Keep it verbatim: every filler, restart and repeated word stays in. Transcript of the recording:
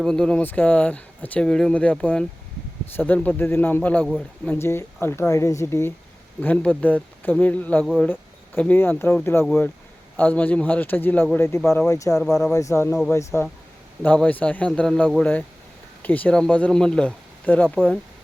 बंधू नमस्कार. आजच्या व्हिडिओमध्ये आपण सदन पद्धतीनं आंबा लागवड म्हणजे अल्ट्रा हायडेन्सिटी घन पद्धत, कमी लागवड, कमी अंतरावरती लागवड. आज माझी महाराष्ट्राची लागवड आहे ती बारा बाय चार, बारा बाय सहा, नऊ बाय सहा, दहा बाय सहा ह्या अंतरानं लागवड आहे. केशर आंबा जर म्हटलं तर आपण.